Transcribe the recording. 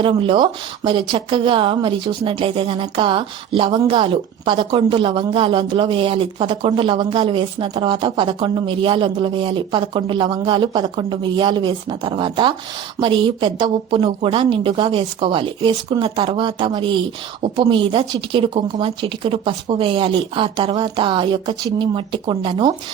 లో మరి చక్కగా మరి చూసినట్లయితే గనక లవంగాలు 11 లవంగాలు అందులో వేయాలి. 11 లవంగాలు వేసిన తర్వాత 11 మిరియాలు అందులో వేయాలి. 11 లవంగాలు 11 మిరియాలు వేసిన తర్వాత మరి పెద్ద ఉప్పును కూడా నిండుగా వేసుకోవాలి. వేసుకున్న తర్వాత మరి ఉప్పు మీద చిటికెడు కుంకుమ, చిటికెడు పసుపు వేయాలి. ఆ తర్వాత ఆ యొక్క చిన్ని మట్టి కుండను